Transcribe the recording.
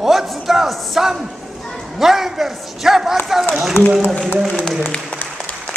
23 ნოემბერს ჩემ ბაზალაში. ნამდვილად ასეა.